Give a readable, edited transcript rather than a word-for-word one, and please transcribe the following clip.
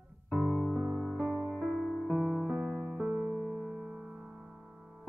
(no speech)